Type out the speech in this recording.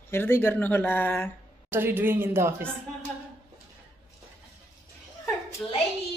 हेर्दै गर्नुहोला। What are you doing in the office?